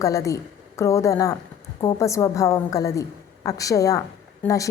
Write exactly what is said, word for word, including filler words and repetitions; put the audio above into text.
కలది. క్రోధన కోపస్వభావం కలది. అక్షయ నశి.